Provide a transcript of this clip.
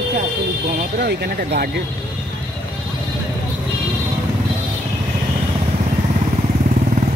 আসল গণতরা ওইখানে একটা গার্ডেন।